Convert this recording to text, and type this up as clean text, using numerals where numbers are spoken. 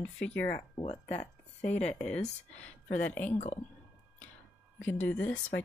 Figure out what that theta is for that angle. We can do this by